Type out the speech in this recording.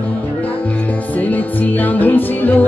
Semeția munților.